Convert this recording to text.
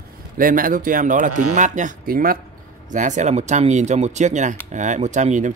Lên mã giúp cho em đó là kính mắt nhá, kính mắt. Giá sẽ là 100.000 cho một chiếc như này. Đấy, 100.000 cho.